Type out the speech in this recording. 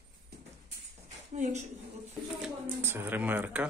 Ну, якщо Це гримерка.